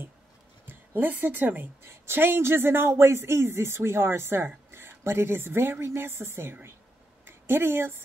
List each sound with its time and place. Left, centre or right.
0.7 s a woman's voice: right